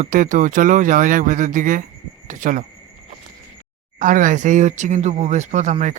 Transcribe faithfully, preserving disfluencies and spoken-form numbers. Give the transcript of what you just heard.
তো চলো যাওয়া যাক ভেতর দিকে। তো চলো। আর গাইস, এই হচ্ছে কিন্তু প্রবেশপথ। আমরা।